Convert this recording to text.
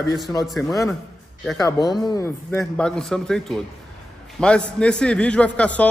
Esse final de semana e acabamos, né, bagunçando o trem todo. Mas nesse vídeo vai ficar só.